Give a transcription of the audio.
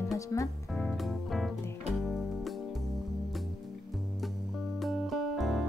하지만 네.